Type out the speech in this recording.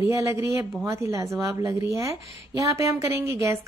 बढ़िया लग रही है, बहुत ही लाजवाब लग रही है। यहाँ पे हम करेंगे गैस।